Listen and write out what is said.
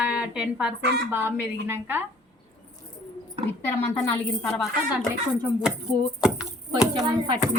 10% బాగా మెదిగినాక విత్తనం అంతా నలిగిన తర్వాత దాంట్లో కొంచెం ఉప్పు, కొంచెం పచ్చి.